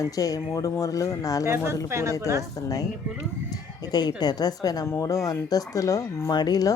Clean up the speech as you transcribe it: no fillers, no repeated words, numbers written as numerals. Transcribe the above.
నుంచి 3 మూరలు 4 మూరలు పూలు అయితే వస్తున్నాయి. ఇక ఈ టెర్రస్ పైన మూడో అంతస్తులో మడిలో.